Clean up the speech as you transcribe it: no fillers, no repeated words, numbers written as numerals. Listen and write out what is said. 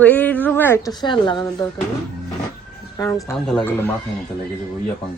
এই রুমে একটা ফ্যান লাগানোর দরকার না, কারণ পাঙ্খা লাগালে মাথার মধ্যে লেগে যাবো, ইয়া পাঙ্খা।